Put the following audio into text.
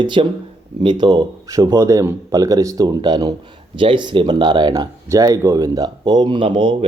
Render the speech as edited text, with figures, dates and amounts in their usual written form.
నిత్యం మీతో శుభోదయం పలకరిస్తూ ఉంటాను. జై శ్రీమన్నారాయణ, జై గోవింద, ఓం నమో.